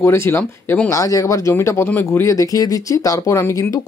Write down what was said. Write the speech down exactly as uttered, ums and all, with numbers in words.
করেছিলাম এবং আজ একবার জমিটা প্রথমে ঘুরিয়ে দেখিয়ে দিচ্ছি, তারপর আমি কিন্তু।